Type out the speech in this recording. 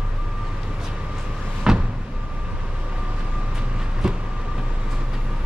(no speech)